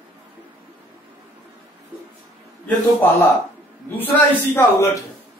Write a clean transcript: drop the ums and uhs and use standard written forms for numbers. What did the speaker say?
ये तो पहला। दूसरा इसी का उलट है।